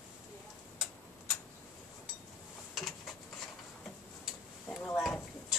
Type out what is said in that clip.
Then we'll add